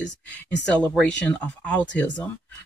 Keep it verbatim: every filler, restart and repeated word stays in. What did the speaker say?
In celebration of autism.